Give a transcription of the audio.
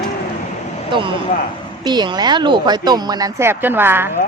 ต้ม ปิ้งแล้วลูกข่อยต้มมื้อนั้นแซ่บจนว่า